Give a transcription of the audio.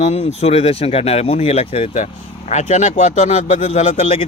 म्हणून सूर्यदर्शन घडणार आहे, म्हणून हे लक्षात येतं. अचानक वातावरणात बदल झाला तर लगेच.